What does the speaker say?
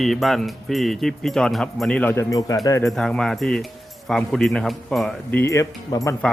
ที่บ้านพี่จอนครับ วันนี้เราจะมีโอกาสได้เดินทางมาที่ฟาร์มคูดินนะครับ ก็ DF บามันฟาร์ม.